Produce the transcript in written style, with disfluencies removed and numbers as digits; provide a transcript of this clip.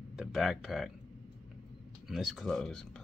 The backpack. And this clothes.